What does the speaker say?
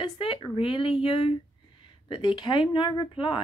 Is that really you?" But there came no reply.